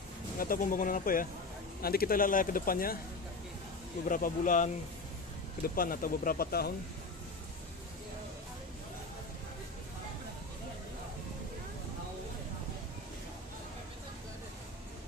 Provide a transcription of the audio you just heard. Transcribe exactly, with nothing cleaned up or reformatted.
Nggak tahu pembangunan apa ya. Nanti kita lihat lagi ke depannya, beberapa bulan ke depan atau beberapa tahun.